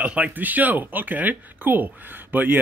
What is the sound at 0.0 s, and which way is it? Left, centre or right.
Speech, centre.